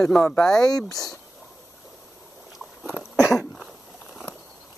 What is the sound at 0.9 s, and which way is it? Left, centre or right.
Speech, left.